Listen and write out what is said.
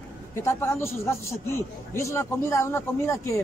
Que estar pagando sus gastos aquí. Y es una comida que.